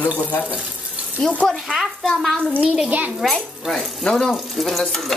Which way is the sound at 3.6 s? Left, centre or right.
Centre.